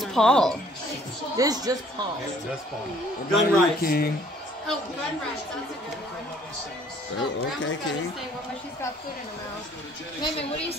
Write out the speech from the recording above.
Paul. This is just Paul. Just Paul. Gun rights. King. Oh, gun rights. That's a good one. Oh, okay, King. Grandma's got to say one, but she's got food in her mouth. Mimi, what do you